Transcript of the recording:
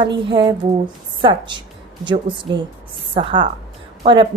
वाली है वो सच जो उसने सहा और अपनी।